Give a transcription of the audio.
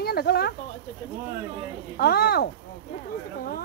Nyob ntawm koj los?